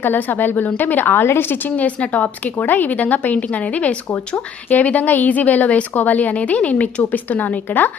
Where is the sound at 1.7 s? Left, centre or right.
Left.